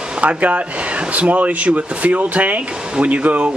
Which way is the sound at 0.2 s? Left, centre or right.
Right.